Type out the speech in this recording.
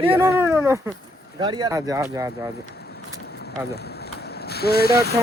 No no no no. গাড়ি। আজা আজা আজা আজা আজা। তো এটা হচ্ছে।